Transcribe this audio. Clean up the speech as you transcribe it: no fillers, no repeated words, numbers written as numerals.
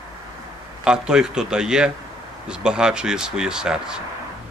А той, хто дає, збагачує своє серце.